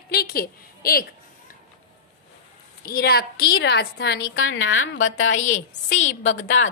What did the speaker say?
लिखिए। 1, इराक की राजधानी का नाम बताइए। सी, बगदाद।